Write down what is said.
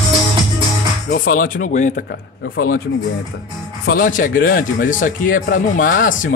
Meu falante não aguenta, cara. Meu falante não aguenta. O falante é grande, mas isso aqui é pra no máximo.